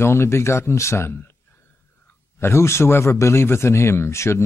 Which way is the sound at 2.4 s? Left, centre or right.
Left.